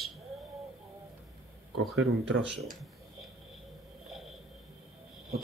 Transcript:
Coger un trozo.